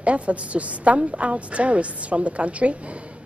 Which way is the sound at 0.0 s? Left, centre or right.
Right.